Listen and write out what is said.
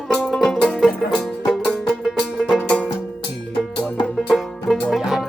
কি বলবো আর।